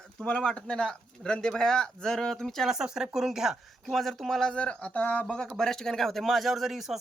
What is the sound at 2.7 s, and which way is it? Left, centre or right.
Speech, centre.